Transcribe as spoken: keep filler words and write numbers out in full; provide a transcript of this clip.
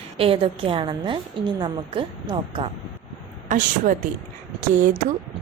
ഏതൊക്കെയാണെന്ന് ഇനി നമുക്ക് നോക്കാം. അശ്വതി കേതു.